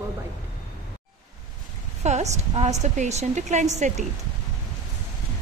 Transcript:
Overbite. First, ask the patient to clench the teeth.